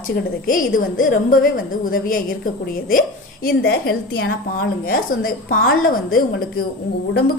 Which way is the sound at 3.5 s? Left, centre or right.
Left.